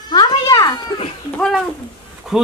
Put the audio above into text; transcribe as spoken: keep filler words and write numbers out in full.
हाँ भैया बोला।